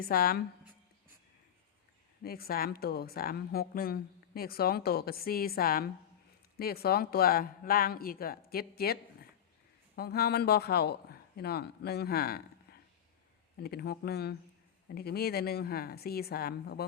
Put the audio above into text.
3 เลขสามตัว 361 เลขสองตัวก็ 43 เลขสองตัวล่างอีกอะ 77 ของเฮามันบ่เข้าพี่น้อง 15 อันนี้เป็น 61 อันนี้ก็มีแต่ 15 43 บ่